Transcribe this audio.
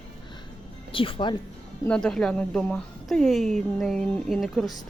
Тефаль. Надо глянути дома. Та я і не користуюсь.